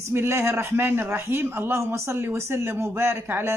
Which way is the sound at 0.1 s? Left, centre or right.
Right.